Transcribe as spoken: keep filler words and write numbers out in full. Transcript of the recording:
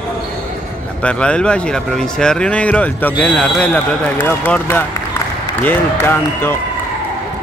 La Perla del Valle, la provincia de Río Negro. El toque en la red, la pelota que quedó corta y el tanto.